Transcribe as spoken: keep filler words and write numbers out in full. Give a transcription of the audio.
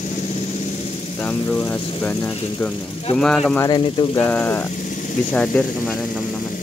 Tamru Hasbana Genggong ya. Cuma kemarin itu gak bisa hadir kemarin teman-teman.